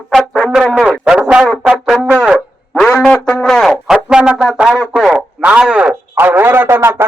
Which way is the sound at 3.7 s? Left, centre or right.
Centre.